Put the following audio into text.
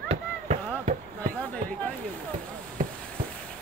Aha, nazar değdi, kan.